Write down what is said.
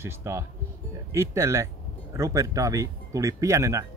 Itselle Rupert Davey tuli pienenä.